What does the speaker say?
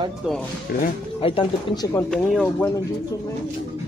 Exacto. ¿Verdad? Hay tanto pinche contenido bueno en YouTube, man.